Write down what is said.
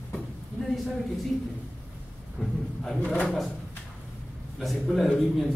Y nadie sabe que existe. Algo raro pasa. Las escuelas de euritmia en